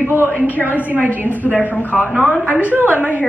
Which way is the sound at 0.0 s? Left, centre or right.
Right.